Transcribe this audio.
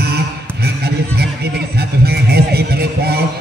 Akan disangki bagi satu Hesti telepon.